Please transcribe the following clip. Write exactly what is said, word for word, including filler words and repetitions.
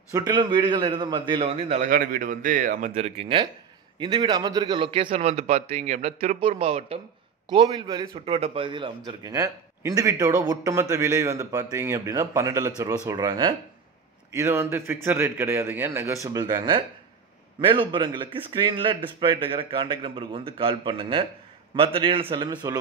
சுற்றிலும் வீடுகள் இருந்த மத்தியில் வந்து இந்த அழகான வீடு வந்து அமைஞ்சிருக்குங்க. இந்த வீடு அமைஞ்சிருக்க லொக்கேஷன் வந்து பார்த்தீங்க அப்படின்னா திருப்பூர் மாவட்டம் கோவில்வழி சுற்றுவட்ட பகுதியில் அமைஞ்சிருக்குங்க. இந்த வீட்டோட ஒட்டுமொத்த விலை வந்து பார்த்தீங்க அப்படின்னா பன்னெண்டு லட்ச ரூபா சொல்கிறாங்க. இது வந்து ஃபிக்ஸட் ரேட் கிடையாதுங்க, நெகோசியபிள் தாங்க. மேலும் விவரங்களுக்கு ஸ்க்ரீனில் டிஸ்பிளே இருக்கிற கான்டாக்ட் நம்பருக்கு வந்து கால் பண்ணுங்கள். மற்ற டீட்டெயில்ஸ் எல்லாமே சொல்லுவாங்க.